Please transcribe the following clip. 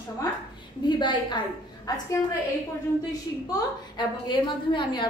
সমান V by I. আজকে আমরা এই পর্যন্তই শিখব এবং এর মাধ্যমে আমি।